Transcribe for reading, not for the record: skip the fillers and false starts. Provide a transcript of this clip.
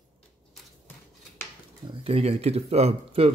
Okay, you gotta get the Phillips.